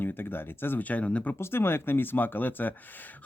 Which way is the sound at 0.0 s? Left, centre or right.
Left.